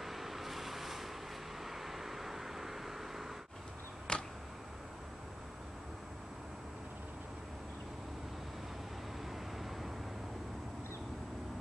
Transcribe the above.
(no speech)